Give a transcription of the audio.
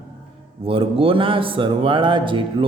વર્ગોના સરવાળા જેટલો.